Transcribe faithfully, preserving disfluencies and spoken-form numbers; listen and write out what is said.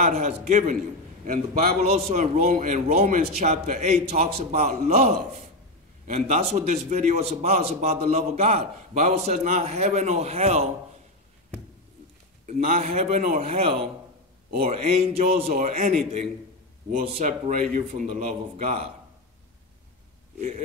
Has given you. And the Bible also in, Rome, in Romans chapter eight talks about love. And that's what this video is about. It's about the love of God. The Bible says not heaven or hell, not heaven or hell, or angels or anything will separate you from the love of God.